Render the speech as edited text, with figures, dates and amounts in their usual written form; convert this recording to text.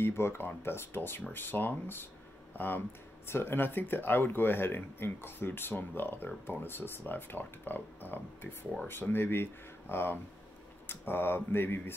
Ebook on best dulcimer songs. And I think that I would go ahead and include some of the other bonuses that I've talked about before. So maybe.